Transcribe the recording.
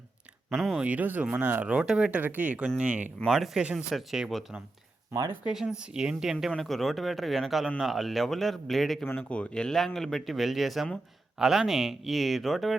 మనము ఈరోజు మన రోటవేటర్కి కొన్ని మాడిఫికేషన్స్ చేయబోతున్నాం. మాడిఫికేషన్స్ ఏంటి అంటే మనకు రోటవేటర్ వెనకాల ఉన్న ఆ లెవలర్ బ్లేడ్కి మనకు ఎల్ యాంగిల్ పెట్టి వెల్డ్ చేసాము. అలానే ఈ రోటవేటర్.